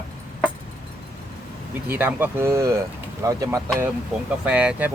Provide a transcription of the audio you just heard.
วิธีทำก็คือเราจะมาเติมผงกาแฟใช้